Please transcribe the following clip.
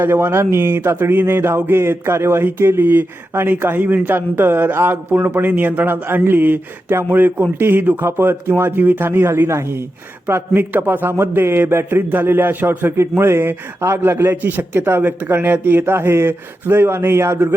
जवानांनी तातडीने धाव घेत कार्यवाही केली आणि काही मिनिटांनंतर आग पूर्णपणे नियंत्रणात आणली. त्यामुळे कोणतीही दुखापत किंवा जीवितहानी झाली नाही. प्राथमिक तपासामध्ये बॅटरीत झालेल्या शॉर्ट सर्किटमुळे आग लागल्याची शक्यता व्यक्त करण्यात येत आहे. सुदैवाने या दुर्घटनेत.